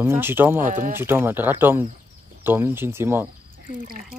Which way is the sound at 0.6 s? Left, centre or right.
Right.